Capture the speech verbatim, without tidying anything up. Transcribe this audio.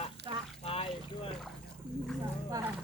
ปลาอีกด้วย